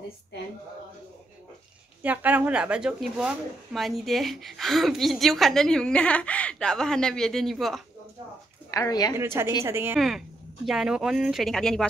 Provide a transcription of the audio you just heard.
Iakarangko ra·bajok nibo, manide video ka·na nimingna ra·bahana biade nibo. Aro ia. Iano chadeng chadenge. Iano on trading ka·dia nibo.